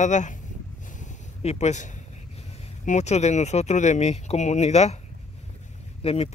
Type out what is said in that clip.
Y pues muchos de nosotros de mi comunidad, de mi